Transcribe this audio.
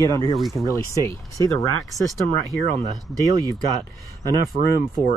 Get under here where you can really see. See the rack system right here on the deal? You've got enough room for